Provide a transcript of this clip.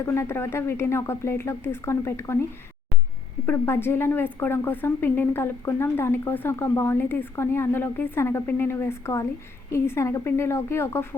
తర్వాత వీటిని ఒక ప్లేట్లోకి తీసుకొని పెట్టుకొని ఇప్పుడు బజ్జీలను వేసుకోవడం కోసం పిండిని కలుపుకుందాం. దానికోసం ఒక బౌల్ని తీసుకొని అందులోకి శనగపిండిని వేసుకోవాలి. ఈ శనగపిండిలోకి ఒక